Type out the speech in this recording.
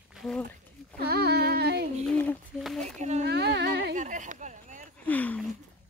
Porque cuando me Ay. Ay.